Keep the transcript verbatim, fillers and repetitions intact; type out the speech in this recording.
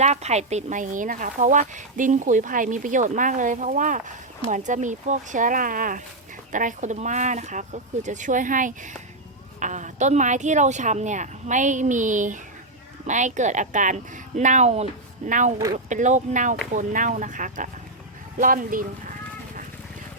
รากไผ่ติดมาอย่างนี้นะคะ เพราะว่าดินขุยไผ่มีประโยชน์มากเลย เพราะว่าเหมือนจะมีพวกเชื้อราไตรโคเดอร์มานะคะ ก็คือจะช่วยให้ ต้นไม้ที่เราชำเนี่ยไม่มี ไม่เกิดอาการเน่าเน่าเป็นโรคเน่าโคนเน่านะคะก็ ร่อนดินค่ะ